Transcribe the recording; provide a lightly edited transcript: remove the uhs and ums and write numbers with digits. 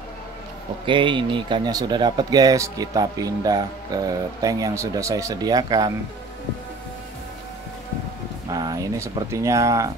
Oke, ini ikannya sudah dapat guys. Kita pindah ke tank yang sudah saya sediakan. Nah, ini sepertinya